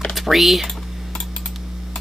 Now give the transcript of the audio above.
3.